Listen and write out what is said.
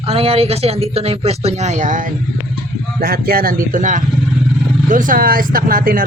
Ang nangyari kasi, andito na yung pwesto niya, yan. Lahat yan, andito na. Doon sa stock natin na.